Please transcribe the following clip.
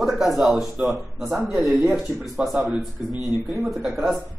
Вот оказалось, что на самом деле легче приспосабливаются к изменению климата как раз